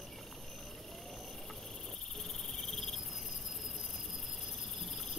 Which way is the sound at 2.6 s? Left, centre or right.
Centre.